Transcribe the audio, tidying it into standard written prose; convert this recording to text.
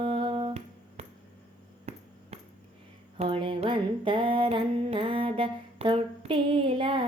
ಹೊಳೆವಂತರನ್ನದ ತೊಟ್ಟಿಲ.